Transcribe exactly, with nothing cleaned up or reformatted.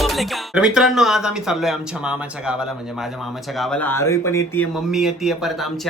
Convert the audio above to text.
तर मित्रांनो, आज आम्ही चाललोय आमच्या मामाच्या गावाला, म्हणजे माझ्या मामाच्या गावाला. आरोही पण येते, मम्मी येते, परत आमची.